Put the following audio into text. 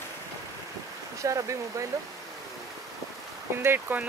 ಹುಷಾರಬ್ಬಿ, mobile ಹಿಂದೆ ಇಟ್ಕೊಂಡು.